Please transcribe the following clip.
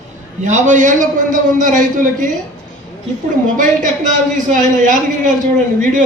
50 ఏళ్ల కింద ఉన్న రైతులకి ఇప్పుడు మొబైల్ టెక్నాలజీస్, ఆయన యాదగిరి గారు చూడండి వీడియో.